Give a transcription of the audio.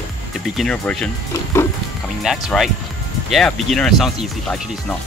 The beginner version coming next, right? Yeah, beginner sounds easy, but actually it's not.